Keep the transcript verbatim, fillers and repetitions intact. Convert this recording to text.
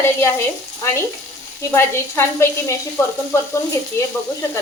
आलेली आहे आणि ही भाजी छानपैकी मी अशी परतून परतून घेते, बघू शकाल.